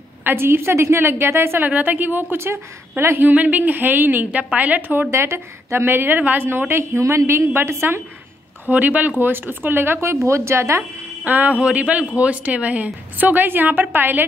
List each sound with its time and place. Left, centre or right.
0.2 s a woman's voice: right
1.6 s a woman's voice: right
3.3 s a woman's voice: right
5.1 s a woman's voice: right
6.7 s a woman's voice: right
8.6 s a woman's voice: right
10.2 s a woman's voice: right
11.2 s a woman's voice: right